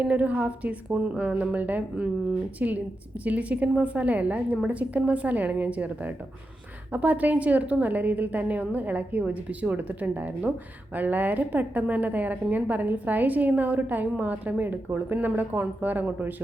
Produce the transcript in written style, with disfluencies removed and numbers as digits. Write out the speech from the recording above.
പിന്നെ ഒരു half teaspoon നമ്മളുടെ ചില്ലി ചിക്കൻ മസാലയല്ല, നമ്മുടെ ചിക്കൻ മസാലയാണ് ഞാൻ ചേർത്തത് കേട്ടോ. അപ്പോൾ അത്രയും ചേർത്തു നല്ല രീതിയിൽ തന്നെ ഒന്ന് ഇളക്കി യോജിപ്പിച്ച് കൊടുത്തിട്ടുണ്ടായിരുന്നു. വളരെ പെട്ടെന്ന് തന്നെ തയ്യാറാക്കാം. ഞാൻ പറഞ്ഞില്ല, ഫ്രൈ ചെയ്യുന്ന ആ ഒരു ടൈം മാത്രമേ എടുക്കുകയുള്ളൂ. പിന്നെ നമ്മുടെ കോൺഫ്ലവർ അങ്ങോട്ട് ഒഴിച്ച്.